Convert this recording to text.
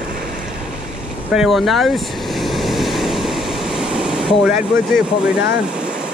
If anyone knows, Paul Edwards, he'll probably know.